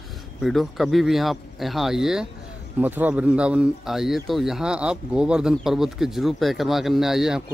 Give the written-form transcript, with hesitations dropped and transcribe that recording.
Video. कभी भी यहाँ आइए, मथुरा वृंदावन आइए तो यहाँ आप गोवर्धन पर्वत की जरूर परिक्रमा करने आइए। आपको।